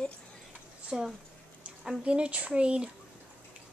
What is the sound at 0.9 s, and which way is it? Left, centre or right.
Speech, centre.